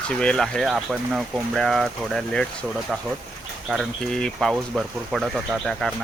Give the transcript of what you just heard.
वेळ आहे. आपण कोंबड्या थोड्या लेट सोडत आहोत, कारण की पाऊस भरपूर पडत होता त्या कारणाने.